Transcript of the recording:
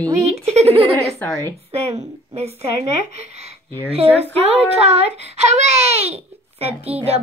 Read. Sorry. Said Miss Turner. Here's your card. Hooray! Said D.